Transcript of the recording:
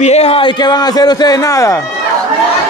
Vieja, ¿y qué van a hacer ustedes? Nada.